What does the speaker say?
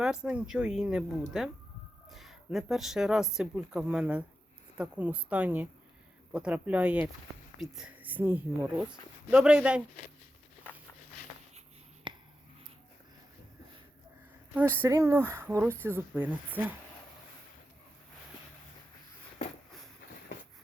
Мерзне, нічого їй не буде. Не перший раз цибулька в мене в такому стані потрапляє під сніг і мороз. Добрий день! Але ж все рівно в рості зупиниться.